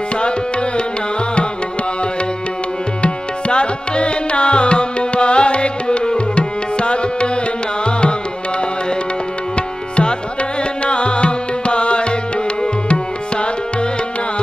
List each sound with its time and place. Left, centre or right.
0.2 s music: left
3.0 s tabla: left
10.8 s music: left
12.9 s tabla: left